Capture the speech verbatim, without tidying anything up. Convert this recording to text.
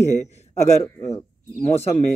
है अगर मौसम में।